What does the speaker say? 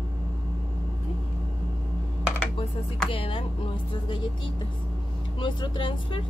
Y pues así quedan nuestras galletitas. Nuestro transfer.